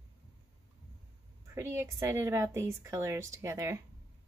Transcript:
Pretty excited about these colors together.